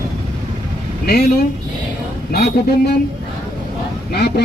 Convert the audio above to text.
నేను, నా కుటుంబం, నా.